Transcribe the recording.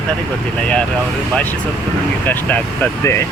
ಗೊತ್ತಿಲ್ಲ ಯಾರು, ಅವರ ಭಾಷೆ ಸ್ವಲ್ಪ ನಮಗೆ ಕಷ್ಟ ಆಗ್ತದೆ.